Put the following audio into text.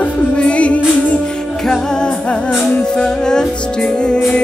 Me comfort still.